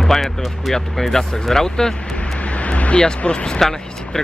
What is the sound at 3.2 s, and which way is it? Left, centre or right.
Speech, left.